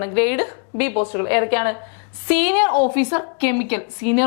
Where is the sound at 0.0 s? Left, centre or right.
Centre.